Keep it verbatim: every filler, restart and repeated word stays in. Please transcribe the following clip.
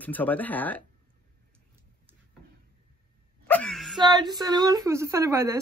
You can tell by the hat. Sorry, just anyone who's offended by this.